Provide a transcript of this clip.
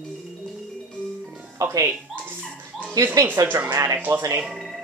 Okay. He was being so dramatic, wasn't he?